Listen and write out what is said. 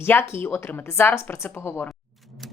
Як її отримати? Зараз про це поговоримо.